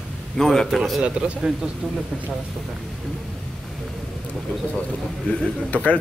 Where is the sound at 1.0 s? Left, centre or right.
Right.